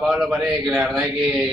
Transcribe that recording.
Pablo Paredes, que la verdad que